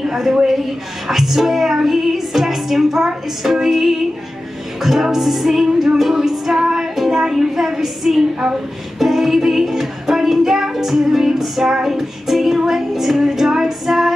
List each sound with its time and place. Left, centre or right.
0.0 s a woman's voice: centre
1.0 s music: centre
7.1 s speech: centre
7.3 s music: centre
9.0 s female singing: centre
11.4 s music: centre